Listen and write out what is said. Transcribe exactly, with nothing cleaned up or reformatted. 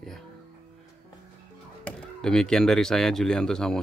Ya. Demikian dari saya, Julianto Samosir.